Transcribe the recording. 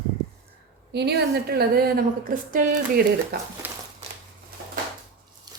ഇനി വന്നിട്ടുള്ളത് നമുക്ക് ക്രിസ്റ്റൽ ബീഡ് എടുക്കാം.